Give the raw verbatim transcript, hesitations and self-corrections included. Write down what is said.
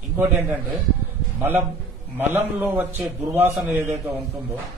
ఇంకోటి ఏంటంటే మలం మలంలో వచ్చే దుర్వాసన ఏదైతే ఉంటుందో.